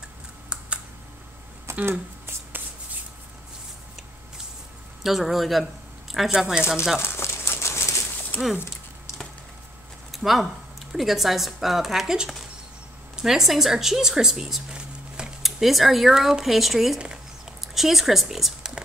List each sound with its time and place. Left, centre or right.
0.5 s computer keyboard: right
1.7 s a sound: right
5.0 s speech: centre
6.3 s speech: centre
7.0 s bird: left
8.3 s speech: left
10.1 s speech: centre
15.4 s a woman's voice: centre